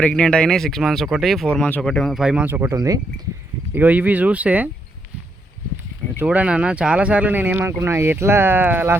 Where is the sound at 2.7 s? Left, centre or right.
Right.